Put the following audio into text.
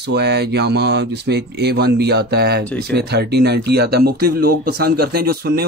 है यामा, जिसमें A1 भी आता है, जिसमें 3090 आता है। मुख्तलिफ लोग पसंद करते हैं जो सुनने।